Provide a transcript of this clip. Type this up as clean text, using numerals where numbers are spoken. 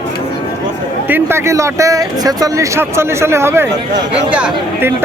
তিনটা কি লটে 46-47 হলে হবে? তিনটা।